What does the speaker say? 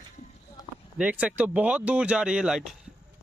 देख सकते हो बहुत दूर जा रही है लाइट।